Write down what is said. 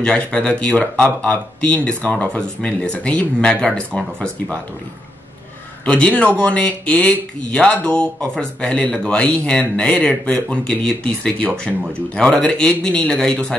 गुंजाइश पैदा की और अब आप 3 डिस्काउंट ऑफर्स उसमें ले सकते हैं। ये mega discount offers की बात हो रही है। तो जिन लोगों ने एक या दो ऑफर्स पहले लगवाई हैं नए रेट पे, उनके लिए तीसरे की ऑप्शन मौजूद है। और अगर एक भी नहीं लगाई तो सारी